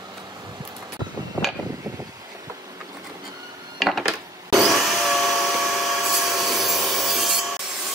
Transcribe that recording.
(no speech)